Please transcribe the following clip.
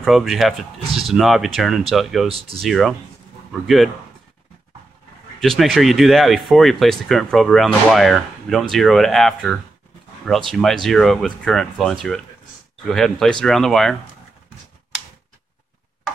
Probes, you have to, it's just a knob you turn until it goes to zero. We're good. Just make sure you do that before you place the current probe around the wire. You don't zero it after, or else you might zero it with current flowing through it. So go ahead and place it around the wire.